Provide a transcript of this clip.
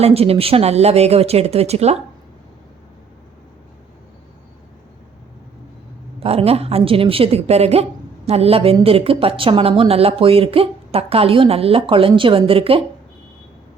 4-5 நிமிஷம் நல்லா வேக வச்சு எடுத்து வச்சுக்கலாம். பாருங்கள், 5 நிமிஷத்துக்கு பிறகு நல்லா வெந்திருக்கு. பச்சை மணமும் நல்லா போயிருக்கு. தக்காளியும் நல்லா குழஞ்சி வந்திருக்கு.